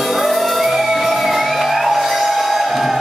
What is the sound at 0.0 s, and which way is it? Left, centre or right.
Music, centre.